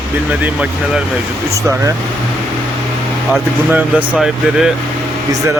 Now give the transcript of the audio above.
Bilmediğim makineler mevcut. 3 tane. Artık bunların da sahipleri bizlere